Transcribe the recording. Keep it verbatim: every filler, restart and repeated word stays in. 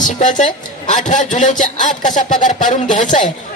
शिकवायचं आहे. अठरा जुलैच्या आत कसा पगार पाडून घ्यायचा आहे.